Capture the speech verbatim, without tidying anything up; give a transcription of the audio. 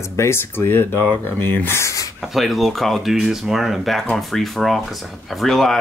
That's basically it, dog. I mean, I played a little Call of Duty this morning. I'm back on free for all because I've realized.